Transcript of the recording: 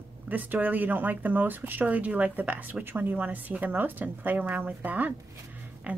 This doily you don't like the most. Which doily do you like the best? Which one do you want to see the most? And play around with that. And